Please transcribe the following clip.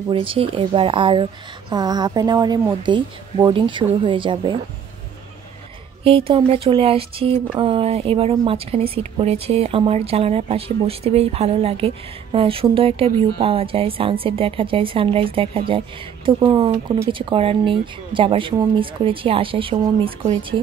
পড়েছি। এবার আর half an আওয়ারের মধ্যেই বোর্ডিং শুরু হয়ে যাবে। এই তো আমরা চলে আসছি। এবারও মাঝখানে সিট পড়েছে। আমার জানালার পাশে বসতে বেশ ভালো লাগে, সুন্দর একটা ভিউ পাওয়া যায়, সানসেট দেখা যায়, সানরাইজ দেখা যায়। তো কোনো কিছু করার নেই, যাবার সময় মিস করেছি, আসার সময় মিস করেছি।